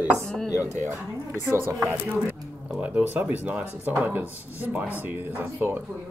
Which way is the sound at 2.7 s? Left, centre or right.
Centre.